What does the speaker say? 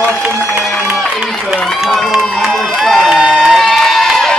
Austin and Ethan, couple number 5.